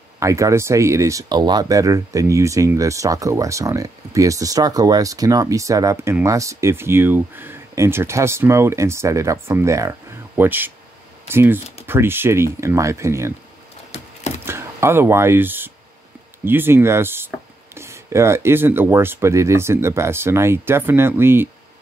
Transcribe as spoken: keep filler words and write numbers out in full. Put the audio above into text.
I gotta say, it is a lot better than using the stock O S on it, because the stock O S cannot be set up unless if you enter test mode and set it up from there, which seems pretty shitty in my opinion. Otherwise, using this uh, isn't the worst, but it isn't the best, and I definitely